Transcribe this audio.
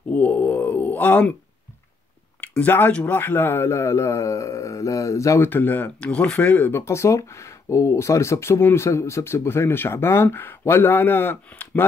وقام انزعج وراح لزاوية الغرفة بالقصر وصار يسبسبهم ويسبسب بثينة شعبان، وقال لها أنا ما.